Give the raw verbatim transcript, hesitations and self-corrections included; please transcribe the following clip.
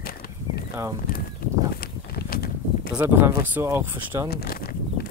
Ähm, ja. Das habe ich einfach so auch verstanden.